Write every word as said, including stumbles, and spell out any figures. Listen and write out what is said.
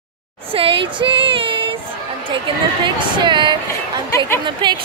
Say cheese. I'm taking the picture. I'm taking the picture.